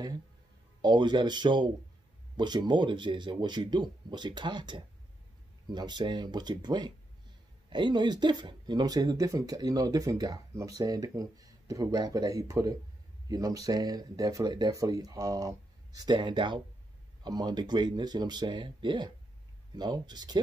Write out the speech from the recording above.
Always got to show what your motives is and what you do, what's your content. You know what I'm saying? What you bring. And you know, he's different. You know what I'm saying? He's a different, you know, different guy. You know what I'm saying? Different rapper that he put up. You know what I'm saying? Definitely stand out among the greatness. You know what I'm saying? Yeah. You know, just kill.